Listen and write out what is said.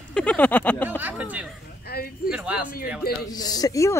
No, I could do. It's been a while since we had one of those. Eli.